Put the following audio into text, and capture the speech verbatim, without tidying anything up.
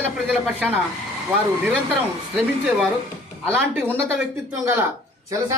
ప్రజల పక్షాన వారు నిరంతరం శ్రమించేవారు. అలాంటి ఉన్నత వ్యక్తిత్వం గల చలసాని.